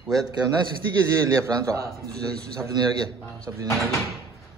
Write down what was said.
ꯋꯦꯠ ꯀꯩꯅꯣ, ꯅꯪ 60 kg ꯂꯦꯞꯄ꯭ꯔꯥ ꯅꯠꯇ꯭ꯔꯣ? 60 kg. Sub ꯖꯨꯅꯤꯌꯔꯒꯤ? Sub ꯖꯨꯅꯤꯌꯔꯒꯤ꯫